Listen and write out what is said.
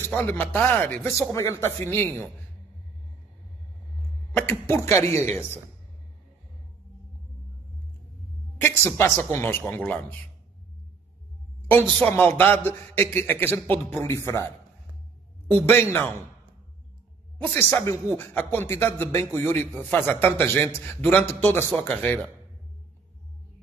Estão a lhe matar. Vê só como é que ele está fininho. Mas que porcaria é essa? O que é que se passa conosco, angolanos? Onde só a maldade é que a gente pode proliferar. O bem não. Vocês sabem a quantidade de bem que o Yuri faz a tanta gente durante toda a sua carreira.